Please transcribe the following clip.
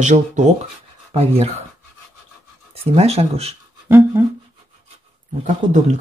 Желток поверх. Снимаешь, Аргуш? Угу. Ну, как удобно.